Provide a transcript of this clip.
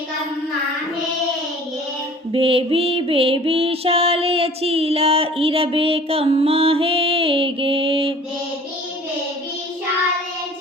ಅಮ್ಮ ಹೇಗೆ? Baby baby ಶಾಲೆಯ ಚೀಲ ಇರಬೇಕಮ್ಮ ಹೇಗೆ? ಬೇಬಿ ಬೇಬಿ ಶಾಲೆಯ.